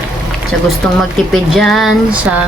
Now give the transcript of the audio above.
Sa gustong magtipid dyan, sa